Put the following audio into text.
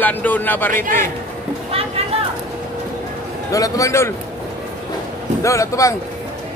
Lando Navarrete. Dol, atubang, Dol. Dol, atubang.